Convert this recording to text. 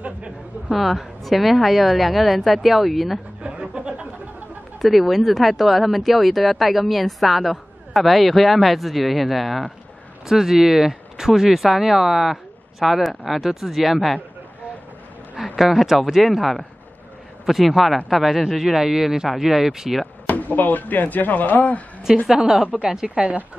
啊，前面还有两个人在钓鱼呢。这里蚊子太多了，他们钓鱼都要戴个面纱的。大白也会安排自己的，现在啊，自己出去撒尿啊啥的啊，都自己安排。刚刚还找不见他了，不听话了。大白真是越来越那啥，越来越皮了。我把我电接上了啊。接上了，不敢去开了。